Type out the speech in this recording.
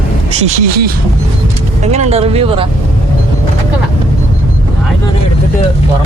എങ്ങനെയുണ്ട് റിവ്യൂ പറ. ഞാനിതൊരു എടുത്തിട്ട്.